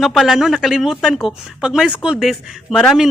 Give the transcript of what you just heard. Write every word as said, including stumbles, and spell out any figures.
Nga pala no, nakalimutan ko, pag may school days, maraming.